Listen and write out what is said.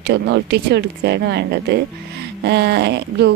ഒന്ന് ഒട്ടിച്ചു കൊടുക്കുകയാണ് വേണ്ടത്. ഗ്ലൂ.